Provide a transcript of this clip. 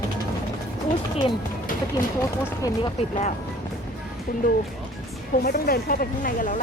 ฟูสกินสกินฟูดฟูสกินนี่ก็ปิดแล้ว คุณดู คงไม่ต้องเดินเข้าไปข้างในกันแล้วล่ะ.